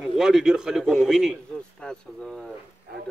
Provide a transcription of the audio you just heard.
غواړي، ډېر خلک هم ویني. زه ستاسو.